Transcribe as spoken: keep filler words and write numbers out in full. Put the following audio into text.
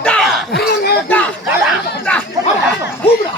கூப்பிடா.